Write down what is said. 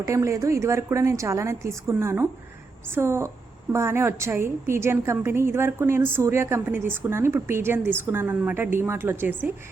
ఏం లేదు, ఇదివరకు కూడా నేను చాలానే తీసుకున్నాను. సో బాగానే వచ్చాయి. పీజియన్ కంపెనీ, ఇదివరకు నేను సూర్య కంపెనీ తీసుకున్నాను, ఇప్పుడు పీజియన్ తీసుకున్నాను అనమాట. డీమార్ట్లో వచ్చేసి.